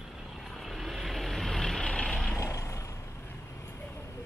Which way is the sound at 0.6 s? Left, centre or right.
Centre.